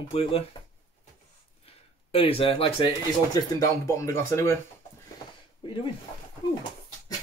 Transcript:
Completely. It is there, like I say, it is all drifting down the bottom of the glass anyway. What are you doing? Ooh.